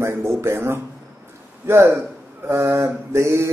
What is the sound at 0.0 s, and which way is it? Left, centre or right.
A man's voice, right.